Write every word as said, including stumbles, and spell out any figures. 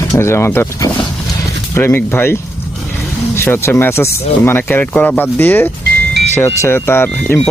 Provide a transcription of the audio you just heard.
এই যে আমাদের প্রেমিক ভাই, সে হচ্ছে মেসেজ মানে ক্যারেট করা বাদ দিয়ে সে হচ্ছে তার।